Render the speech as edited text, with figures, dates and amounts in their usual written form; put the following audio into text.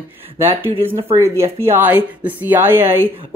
That dude isn't afraid of the FBI, the CIA,